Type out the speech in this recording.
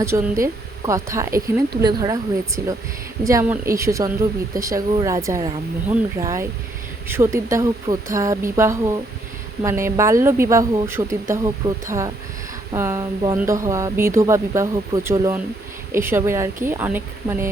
মহাজনদের কথা এখানে তুলে ধরা হয়েছিল। যেমন ঈশ্বরচন্দ্র বিদ্যাসাগর, রাজা রামমোহন রায়, সতীদাহ প্রথা, বিবাহ মানে বাল্যবিবাহ, সতীদাহ প্রথা বন্ধ হওয়া, বিধবা বিবাহ প্রচলন, এসবের আর কি অনেক মানে।